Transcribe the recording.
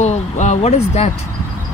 What is that?